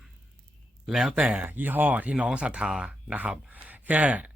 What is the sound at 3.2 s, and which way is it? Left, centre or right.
Speech, right.